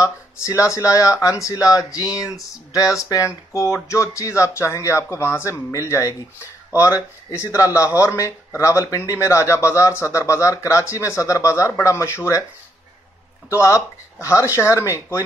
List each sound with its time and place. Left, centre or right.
0.0 s speech: left
13.5 s speech: left